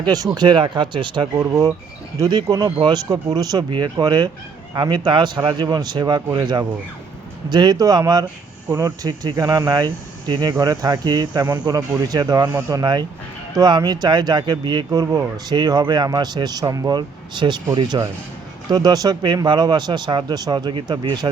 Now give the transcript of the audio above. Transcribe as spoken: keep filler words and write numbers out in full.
তাকে সুখে রাখার চেষ্টা করব। যদি কোনো বয়স্ক পুরুষও বিয়ে করে, আমি তার সারা জীবন সেবা করে যাব। যেহেতু আমার কোনো ঠিক ঠিকানা নাই, টিনে ঘরে থাকি, তেমন কোনো পরিচয় দেওয়ার মতো নাই, তো আমি চাই যাকে বিয়ে করব সেই হবে আমার শেষ সম্বল, শেষ পরিচয়। তো দর্শক, প্রেম, ভালোবাসা, সাহায্য, সহযোগিতা, বিয়ে।